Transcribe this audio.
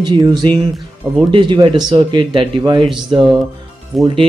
Using a voltage divider circuit that divides the voltage.